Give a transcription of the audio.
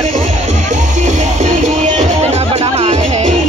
इतना बड़ा हार है।